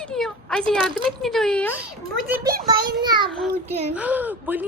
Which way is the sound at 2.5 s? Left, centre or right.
Right.